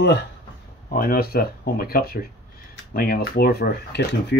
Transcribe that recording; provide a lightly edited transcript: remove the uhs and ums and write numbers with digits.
Oh, I noticed all my cups are laying on the floor for catching a few.